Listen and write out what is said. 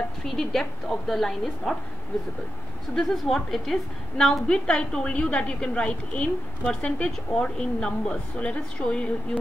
3D depth of the line is not visible. So this is what it is. Now width, I told you that you can write in percentage or in numbers. So let us show you.